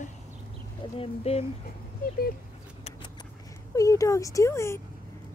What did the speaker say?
And then Bim. Hey Bim. What are you dogs doing?